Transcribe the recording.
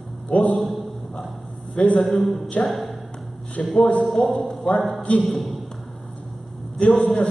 Poço, fez ali o check, checou esse ponto, quarto, quinto. Deus me